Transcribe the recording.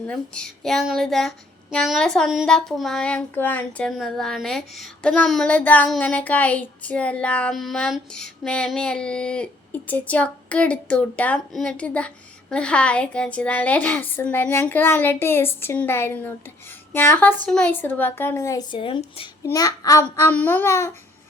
ഞങ്ങളിതാ ഞങ്ങളെ സ്വന്തം അപ്പുമാവ ഞങ്ങൾക്ക് വാങ്ങിച്ചു തന്നതാണ്. അപ്പം നമ്മളിതാ അങ്ങനെ കഴിച്ച് എല്ലാം അമ്മ മേമ ഇച്ചച്ചി ഒക്കെ എടുത്തു കൂട്ടാം. എന്നിട്ട് ഇതാ നമ്മൾ ഹായൊക്കെ കാണിച്ചത്. നല്ല രസമുണ്ടായിരുന്നു, ഞങ്ങൾക്ക് നല്ല ടേസ്റ്റ് ഉണ്ടായിരുന്നു കേട്ടോ. ഞാൻ ഫസ്റ്റ് മൈസൂർ പാക്കാണ് കഴിച്ചത്. പിന്നെ അമ്മ.